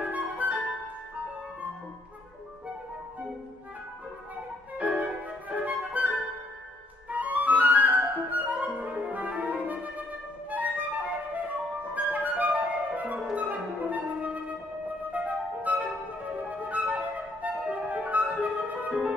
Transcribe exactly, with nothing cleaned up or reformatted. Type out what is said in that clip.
(no speech)